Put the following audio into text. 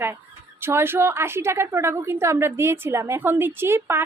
680 টাকার প্রোডাক্টও কিন্তু আমরা দিয়েছিলাম, এখন দিচ্ছি।